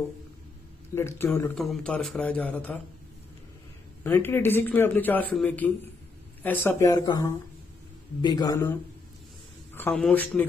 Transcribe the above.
लड़कियों और लड़कों को मुतारिफ कराया जा रहा था। 1986 में आपने चार फिल्में की, ऐसा प्यार कहाँ, बेगाना, खामोश।